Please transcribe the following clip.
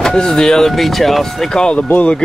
This is the other beach house. They call it the Blue Lagoon.